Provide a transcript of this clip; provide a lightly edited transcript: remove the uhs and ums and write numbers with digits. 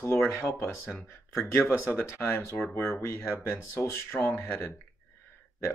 So Lord, help us and forgive us of the times, Lord, where we have been so strong-headed that